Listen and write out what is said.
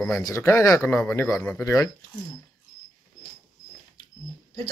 मान्छेहरू कहाँ गएको नभनी घरमा फेरि है।